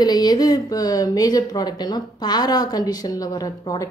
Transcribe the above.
இதில் எது இப்போ மேஜர் ப்ராடக்ட்னா பேரா கண்டிஷனில் வர ப்ராடக்ட்.